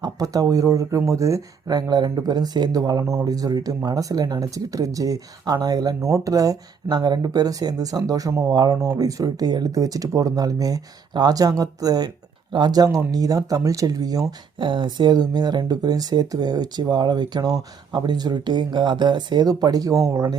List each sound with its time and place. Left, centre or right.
0.0 s speech: right
3.0 s speech: right
3.2 s speech: right
14.6 s speech: right